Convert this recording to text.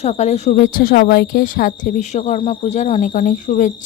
সকালে শুভেচ্ছা সবাইকে, সাথে বিশ্বকর্মা পূজার অনেক অনেক শুভেচ্ছা।